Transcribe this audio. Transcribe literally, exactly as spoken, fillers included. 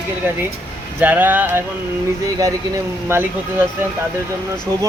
গাড়ি। যারা এখন নিজেই গাড়ি কিনে মালিক হতে যাচ্ছেন, তাদের জন্য শুভ।